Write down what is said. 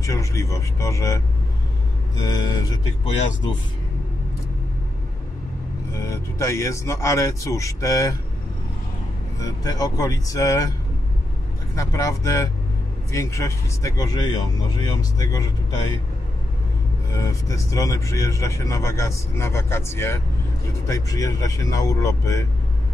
Uciążliwość, to, że tych pojazdów tutaj jest, no ale cóż, te okolice tak naprawdę w większości z tego żyją. No żyją z tego, że tutaj w te strony przyjeżdża się na wakacje, że tutaj przyjeżdża się na urlopy.